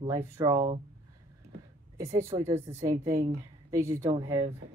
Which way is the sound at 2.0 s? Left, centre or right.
Centre.